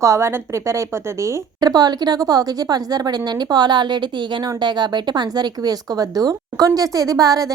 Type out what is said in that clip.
కోవా అనేది ప్రిపేర్ అయిపోతుంది. లీటర్ పాలకి నాకు పావు కేజీ పంచదార పడిందండి. పాలు ఆల్రెడీ తీయగానే ఉంటాయి కాబట్టి పంచదార ఎక్కువ వేసుకోవద్దు. కొన్ని చేస్తే ఇది బాగా.